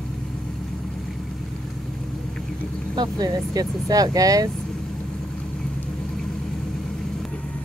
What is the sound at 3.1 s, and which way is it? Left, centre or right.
Speech, right.